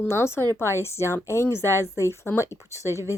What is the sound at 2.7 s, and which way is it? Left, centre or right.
Speech, right.